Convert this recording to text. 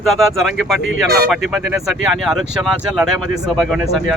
दादा जरांगे पाटील यांना पाठिंबा देण्यासाठी आणि आरक्षणाच्या लढ्यामध्ये सहभागी होण्यासाठी.